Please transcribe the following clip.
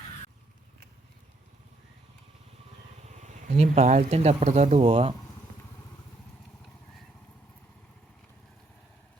ഇനി പാലത്തിന്റെ അപ്പുറത്തോട്ട് പോവാം.